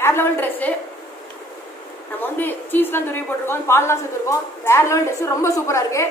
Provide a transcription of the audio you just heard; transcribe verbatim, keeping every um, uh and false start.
வேற level dress. நம்ம வந்து சீஸ்லாம் துருவி போட்டிருக்கோம், பால்லாம் சேர்த்துருக்கோம். வேற லெவல் ட்ரெஸ், ரொம்ப சூப்பரா இருக்கு.